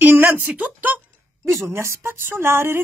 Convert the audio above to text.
Innanzitutto bisogna spazzolare.